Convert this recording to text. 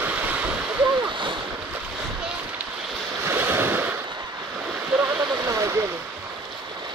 Pero ka maglakad yan eh.